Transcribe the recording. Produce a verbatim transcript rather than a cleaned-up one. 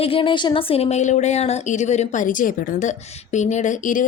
ഗണേശ് എന്ന സിനിമയിലൂടെയാണ് ഇരുവരും പരിചയപ്പെടുന്നത്. പിന്നീട് ഇരുവരും.